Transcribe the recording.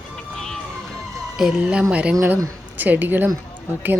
എല്ലാ മരങ്ങളും ചെടികളും ഒക്കെ.